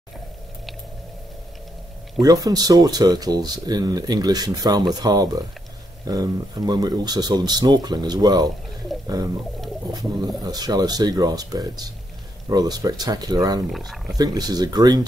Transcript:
We often saw turtles in English and Falmouth Harbour, and when we also saw them snorkelling as well, often on the shallow seagrass beds. Rather spectacular animals. I think this is a green